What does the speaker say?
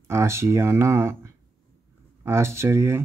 आशियाना आश्चर्य।